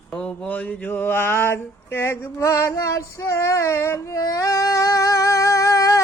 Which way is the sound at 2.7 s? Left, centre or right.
Left.